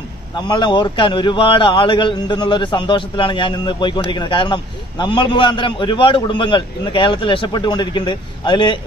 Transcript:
നമ്മളെ ഓർക്കാൻ ഒരുപാട് ആളുകൾ ഉണ്ടെന്നുള്ളൊരു സന്തോഷത്തിലാണ് ഞാൻ ഇന്ന് പോയിക്കൊണ്ടിരിക്കുന്നത്. കാരണം നമ്മൾ മുഖാന്തരം ഒരുപാട് കുടുംബങ്ങൾ ഇന്ന് കേരളത്തിൽ രക്ഷപ്പെട്ടുകൊണ്ടിരിക്കുന്നുണ്ട്. അതിൽ